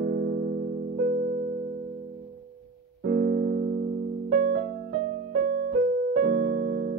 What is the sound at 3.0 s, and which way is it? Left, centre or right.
Piano, right.